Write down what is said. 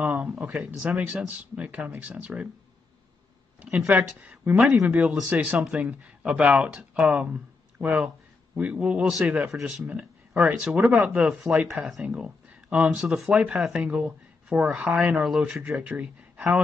Okay, does that make sense? It kind of makes sense, right? In fact, we might even be able to say something about, well, we'll save that for just a minute. All right, so what about the flight path angle? So the flight path angle for our high and our low trajectory, how